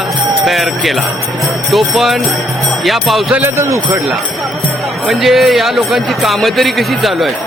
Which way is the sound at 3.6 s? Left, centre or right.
Right.